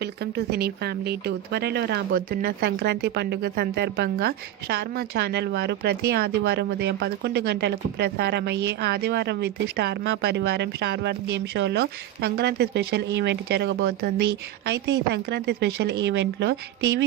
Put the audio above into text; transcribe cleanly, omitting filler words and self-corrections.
Welcome to cine family 2. త్వరలో రాబోతున్న సంక్రాంతి పండుగ సందర్భంగా స్టార్ మా ఛానల్ వారు ప్రతి ఆదివారం ఉదయం 11 గంటలకు ప్రసారమయ్యే ఆదివారం విత్ స్టార్ మా పరివారం star war game షోలో సంక్రాంతి స్పెషల్ ఈవెంట్ జరగబోతుంది. అయితే ఈ సంక్రాంతి స్పెషల్ ఈవెంట్లో టీవీ